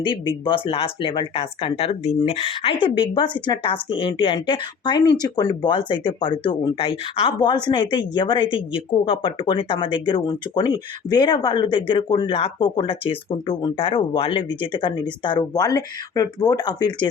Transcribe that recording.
Big Boss last level task అంటారు దీన్నే. అయితే బిగ్ బాస్ ఇచ్చిన టాస్క్ ఏంటి అంటే పైనుంచి కొన్ని బాల్స్ అయితే పడుతూ ఉంటాయి. ఆ బాల్స్ని అయితే ఎవరైతే ఎక్కువగా పట్టుకొని తమ దగ్గర ఉంచుకొని వేరే వాళ్ళ దగ్గర కొన్ని లాక్కోకుండా చేసుకుంటూ ఉంటారో వాళ్ళే విజేతగా నిలుస్తారు. వాళ్ళే ఓట్ అపీల్.